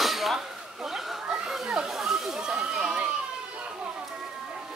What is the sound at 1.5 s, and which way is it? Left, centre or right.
Children playing, centre.